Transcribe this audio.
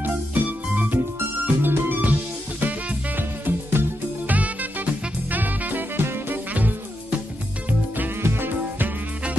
(no speech)